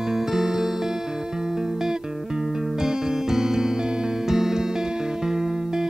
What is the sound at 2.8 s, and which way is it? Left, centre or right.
Music, centre.